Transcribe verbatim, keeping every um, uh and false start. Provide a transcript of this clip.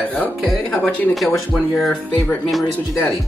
Okay, how about you, Nikhil? What's one of your favorite memories with your daddy?